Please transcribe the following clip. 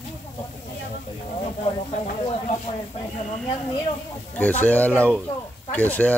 Yo por el precio no me admiro. Que sea.